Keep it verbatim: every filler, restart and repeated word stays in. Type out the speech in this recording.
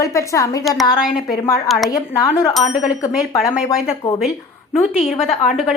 புகழ்பெற்ற அமிர்த நாராயண பெருமாள் ஆலயம் நானூறு ஆண்டுகளுக்கு மேல் பழமை வாய்ந்த கோவில். நூற்றி இருபது ஆண்டுகளுக்கு.